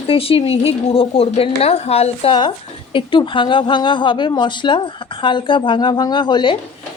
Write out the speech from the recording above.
বেশি মিহি গুঁড়ো করবেন না, হালকা একটু ভাঙা ভাঙা হবে মশলা, হালকা ভাঙা ভাঙা হলে।